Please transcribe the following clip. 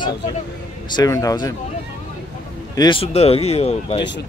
7000। यो शुद्ध हो कि यो भाइ?